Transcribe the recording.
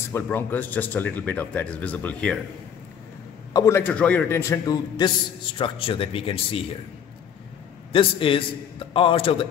Principal bronchus, just a little bit of that is visible here. I would like to draw your attention to this structure that we can see here. This is the arch of the